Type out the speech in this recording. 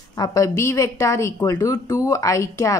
அப்போ B vector equal to 2 I cap.